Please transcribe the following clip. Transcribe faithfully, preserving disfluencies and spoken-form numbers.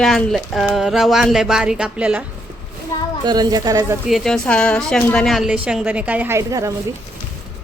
आणलंय अं, रवा आणलाय बारीक आपल्याला करंजा करायचा. ती याच्यावर सा- शेंगदाणे आणले. शेंगदाणे काही आहेत घरामध्ये.